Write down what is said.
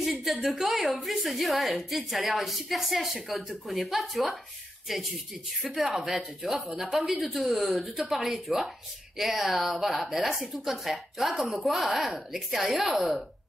J'ai une tête de con et en plus, on dit, ouais, tu as l'air super sèche quand on te connaît pas, tu vois. Tu fais peur, en fait, tu vois. On n'a pas envie de te parler, tu vois. Et voilà, ben là, c'est tout le contraire. Tu vois, comme quoi, hein, l'extérieur.